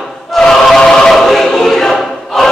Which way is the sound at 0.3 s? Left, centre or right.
Centre.